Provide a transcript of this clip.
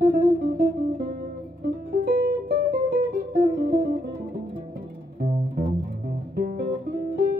(no speech)